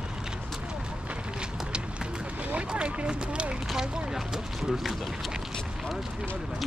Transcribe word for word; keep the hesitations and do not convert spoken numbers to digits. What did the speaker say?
머리카락이 길어서 골라 여기 잘 걸려. 그럴 수 있잖아.